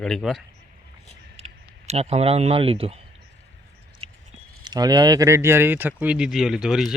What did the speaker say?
ઘડીક વાર આખા રાઉન્ડ મારી લીધું. હવે આ એક રેડિયાર એવી થકવી દીધી, ઓલી ધોરી છે.